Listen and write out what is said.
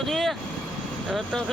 તો.